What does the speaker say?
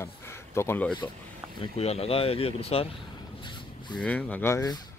Todo con lo de todo. Ten cuidado en la calle aquí a cruzar. Bien, la calle.